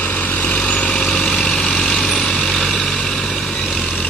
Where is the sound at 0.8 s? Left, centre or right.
Centre.